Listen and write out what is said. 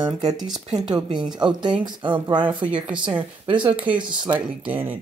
Got these pinto beans. Oh, thanks, Brian, for your concern. But it's okay, it's slightly dented.